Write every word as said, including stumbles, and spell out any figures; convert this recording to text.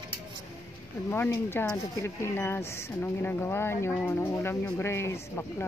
Good morning dyan sa Pilipinas. Anong ginagawa nyo? Anong ulam nyo, Grace? Bakla.